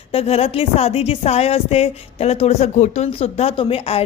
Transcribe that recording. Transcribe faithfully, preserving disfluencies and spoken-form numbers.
तर घरातली साधी जी साय असते त्याला थोडंसं घोटूनसुद्धा तुम्ही ॲड.